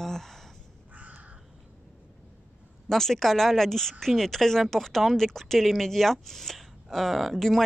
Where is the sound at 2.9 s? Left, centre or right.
Centre.